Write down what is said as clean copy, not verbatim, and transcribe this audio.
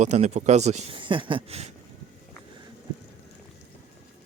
Та не показуй.